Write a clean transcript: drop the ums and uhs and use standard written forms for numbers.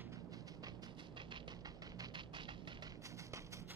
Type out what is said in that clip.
(no speech)